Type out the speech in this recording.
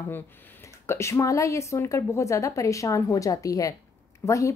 हूँ। कशमाला ये सुनकर बहुत ज़्यादा परेशान हो जाती है। वहीं।